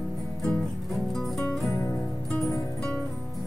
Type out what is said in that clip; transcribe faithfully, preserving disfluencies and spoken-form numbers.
(no speech)